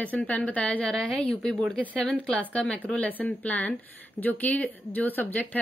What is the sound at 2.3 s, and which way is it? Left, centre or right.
A woman's voice, left.